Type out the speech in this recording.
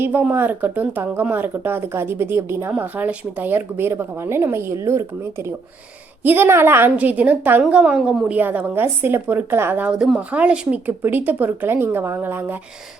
செல்வமாக இருக்கட்டும் தங்கமாக இருக்கட்டும் அதுக்கு அதிபதி அப்படின்னா மகாலட்சுமி தாயார் குபேர பகவான்னு நம்ம எல்லோருக்குமே தெரியும். இதனால் அன்றைய தினம் தங்கம் வாங்க முடியாதவங்க சில பொருட்களை, அதாவது மகாலட்சுமிக்கு பிடித்த பொருட்களை நீங்கள் வாங்கலாங்க.